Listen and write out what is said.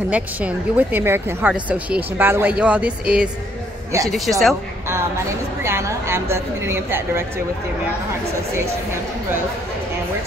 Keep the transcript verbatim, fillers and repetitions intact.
Connection. You're with the American Heart Association. By the way, y'all, this is, Yes, introduce yourself. So, um, my name is Brianna. I'm the Community Impact Director with the American Heart Association, Hampton Roads, and we're